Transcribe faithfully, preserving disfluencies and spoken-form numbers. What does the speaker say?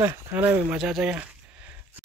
खाना में मज़ा आ जाएगा।